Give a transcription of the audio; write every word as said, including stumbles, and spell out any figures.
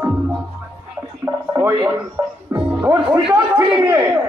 ওই তোর শিকার ছিনিয়ে নিয়ে।